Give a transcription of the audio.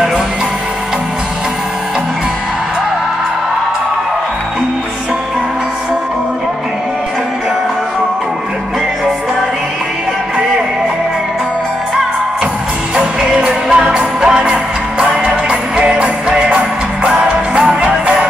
Y si acaso por aquí me gustaría creer, porque de la montaña no hay alguien que la espera para.